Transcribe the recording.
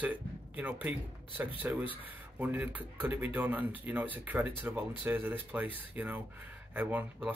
You know, Pete, secretary, was wondering could it be done, and you know, it's a credit to the volunteers of this place. You know, everyone will have.